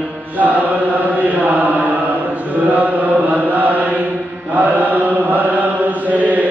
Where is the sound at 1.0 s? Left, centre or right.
Right.